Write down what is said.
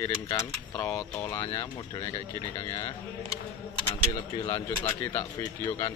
Kirimkan trotolannya modelnya kayak gini Kang ya. Nanti lebih lanjut lagi tak videokan.